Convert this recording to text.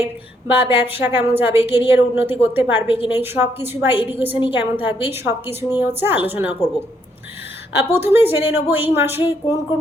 বা ব্যবসা কেমন যাবে, কেরিয়ার উন্নতি করতে পারবে কিনা, এই সব কিছু বা এডুকেশনই কেমন থাকবে, এই সব কিছু নিয়ে হচ্ছে আলোচনা করব। প্রথমে জেনে নেবো এই মাসে কোন কোন